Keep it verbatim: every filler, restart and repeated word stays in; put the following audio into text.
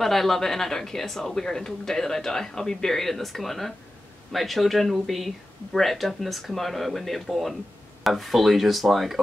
But I love it and I don't care, so I'll wear it until the day that I die. I'll be buried in this kimono. My children will be wrapped up in this kimono when they're born. I've fully just like